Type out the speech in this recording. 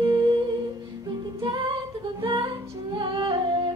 With the death of a bachelor.